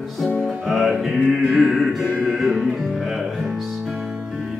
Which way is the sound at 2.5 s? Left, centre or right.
Centre.